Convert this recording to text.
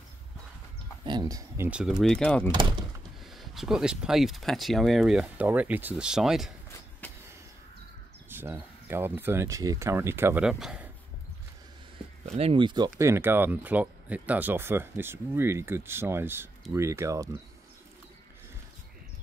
And into the rear garden. So we've got this paved patio area directly to the side. There's garden furniture here currently covered up. But then we've got, being a garden plot, it does offer this really good size rear garden.